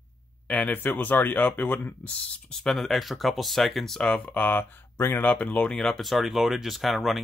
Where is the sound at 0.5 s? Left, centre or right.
Centre.